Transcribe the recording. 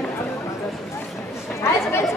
Also wenn